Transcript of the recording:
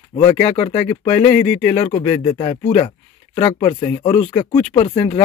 वह क्या करता है कि पहले ही रिटेलर को बेच देता है पूरा ट्रक पर से ही, और उसका कुछ परसेंट।